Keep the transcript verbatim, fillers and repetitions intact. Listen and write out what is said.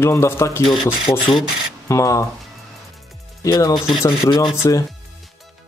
Wygląda w taki oto sposób. Ma jeden otwór centrujący.